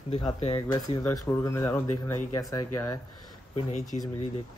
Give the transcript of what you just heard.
दिखाते हैं। एक वैसे ही मतलब एक्सप्लोर करने जा रहा हूँ, देखना है कि कैसा है क्या है, कोई नई चीज़ मिली देखते।